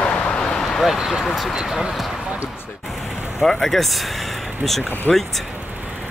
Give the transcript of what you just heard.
Right, just run 60 kilometers. Alright, I guess mission complete.